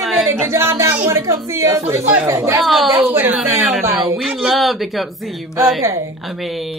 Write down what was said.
Did y'all not want to come see us? That's what it sounds like. That's what it sounds like. We love to come see you, but okay. I mean,